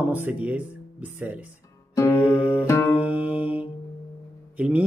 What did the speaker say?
نص دييز بالثالث، ري مي. المي.